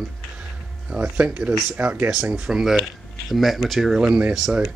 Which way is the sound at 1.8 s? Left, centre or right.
Right.